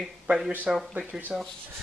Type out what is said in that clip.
Bite yourself, lick yourself.